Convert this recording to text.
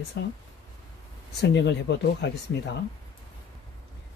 설명을 해보도록 하겠습니다.